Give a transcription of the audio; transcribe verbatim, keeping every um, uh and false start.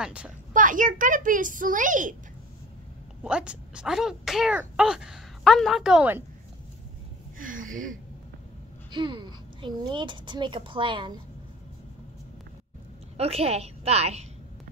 But you're gonna be asleep. What? I don't care. Oh, I'm not going. Hmm. I need to make a plan. Okay, bye.